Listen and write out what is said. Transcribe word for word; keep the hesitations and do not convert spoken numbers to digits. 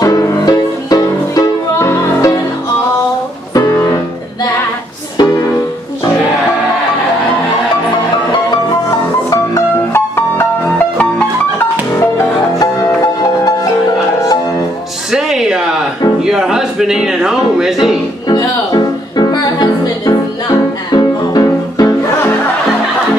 There's nothing wrong and all that jazz. Say, uh, your husband ain't at home, is he? No, her husband is not at home.